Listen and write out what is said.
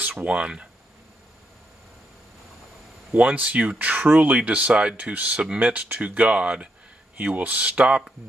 One. Once you truly decide to submit to God, you will stop